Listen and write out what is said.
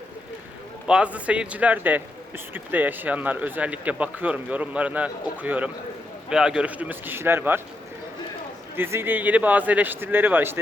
Bazı seyirciler de Üsküp'te yaşayanlar, özellikle bakıyorum, yorumlarını okuyorum veya görüştüğümüz kişiler var. Diziyle ilgili bazı eleştirileri var. İşte.